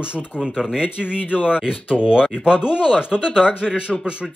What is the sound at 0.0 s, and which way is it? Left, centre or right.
Speech, right.